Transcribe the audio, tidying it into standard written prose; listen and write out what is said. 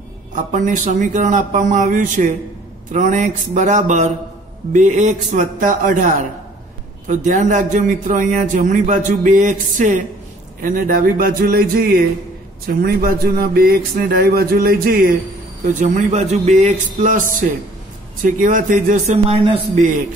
આપણને સમીકરણ આપવામાં આવ્યું છે 3x બરાબર 2x વત્તા 18. તો ધ્યાન રાખજો મિત્રો, અહીંયા જમણી બાજુ 2x છે, એને ડાબી બાજુ લઈ જઈએ. જમણી બાજુના 2x ને ડાબી બાજુ લઈ જઈએ તો જમણી બાજુ 2x plus છે, જે કેવા થઈ જશે? Minus 2x.